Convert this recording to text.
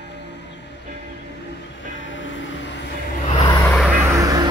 (no speech)